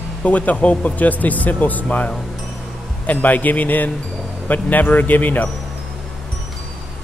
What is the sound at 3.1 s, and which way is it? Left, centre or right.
Speech, left.